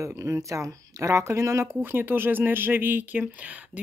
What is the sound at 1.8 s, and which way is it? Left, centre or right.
Speech, right.